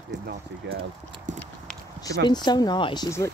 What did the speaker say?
You naughty girl. She's been so naughty. She's licked.